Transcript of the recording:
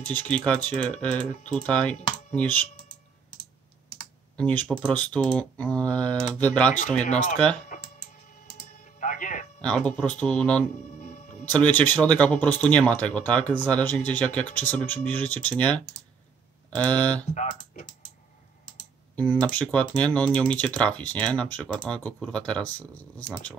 Gdzieś klikać tutaj niż po prostu wybrać tą jednostkę. Tak jest. Albo po prostu no, celujecie w środek, a po prostu nie ma tego, tak? Zależy gdzieś jak czy sobie przybliżycie, czy nie. Na przykład, nie? No nie umiecie trafić, nie? Na przykład, no tylko kurwa teraz zaznaczyło.